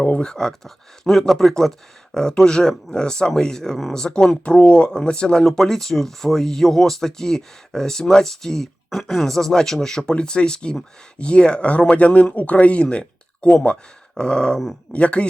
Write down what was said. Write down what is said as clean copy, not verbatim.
Правових актах. Ну і от, наприклад, той же самий закон про національну поліцію, в його статті 17 зазначено, що поліцейським є громадянин України, кома, який